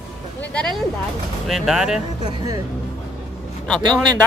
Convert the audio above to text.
Lendária é lendária. Lendária. Não, tem uns lendários.